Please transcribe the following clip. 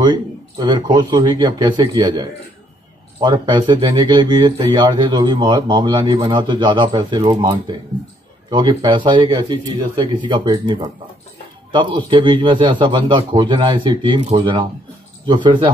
हुई तो फिर खोज शुरू हुई कि अब कैसे किया जाए, और पैसे देने के लिए भी ये तैयार थे तो भी मामला नहीं बना, तो ज़्यादा पैसे लोग मांगते हैं, क्योंकि पैसा एक ऐसी चीज़ है जिससे किसी का पेट नहीं भरता। तब उसके बीच में से ऐसा बंदा खोजना, ऐसी टीम खोजना जो फिर से।